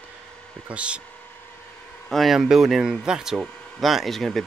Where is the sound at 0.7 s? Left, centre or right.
Centre.